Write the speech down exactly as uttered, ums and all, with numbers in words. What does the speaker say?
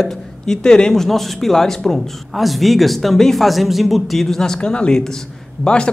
E teremos nossos pilares prontos. As vigas também fazemos embutidos nas canaletas. Basta